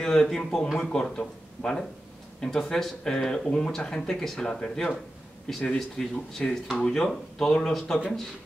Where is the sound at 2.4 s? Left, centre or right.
Centre.